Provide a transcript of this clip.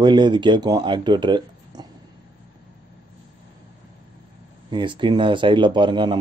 மொபைல்லே இது கேட்கும் ஆக்டிவேட்ரு. நீங்கள் ஸ்க்ரீனை சைடில் பாருங்கள்.